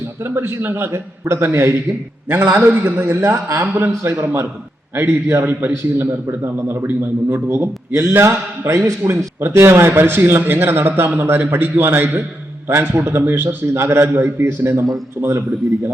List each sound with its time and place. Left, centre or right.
0.3 s speech: right
4.0 s speech: right